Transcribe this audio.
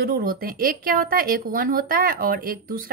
जरूर होते हैं। एक क्या होता है, एक 1 होता है और एक दूसरा।